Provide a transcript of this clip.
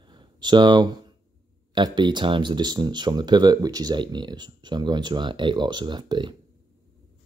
So FB times the distance from the pivot, which is 8 meters. So I'm going to write 8 lots of FB.